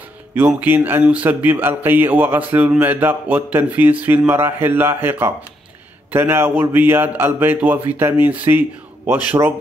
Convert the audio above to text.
يمكن أن يسبب القيء وغسل المعدة والتنفيس في المراحل اللاحقة. تناول بياض البيض وفيتامين سي وشرب.